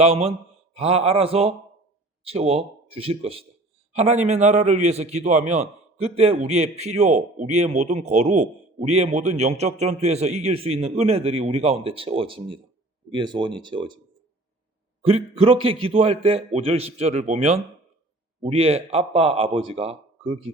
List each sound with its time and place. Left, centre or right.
0.0 s a man's voice: right
15.0 s a man's voice: right